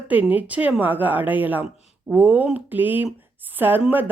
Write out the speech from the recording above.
நிச்சயமாக அடையலாம். ஓம் க்ளீம் சர்ம.